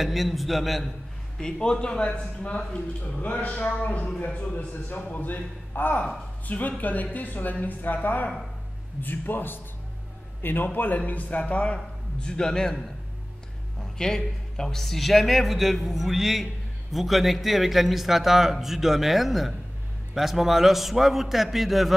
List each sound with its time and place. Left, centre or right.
0.0 s speech: centre
1.4 s a man's voice: centre